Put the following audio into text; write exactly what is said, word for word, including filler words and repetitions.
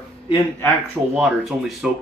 In actual water, it's only soaked.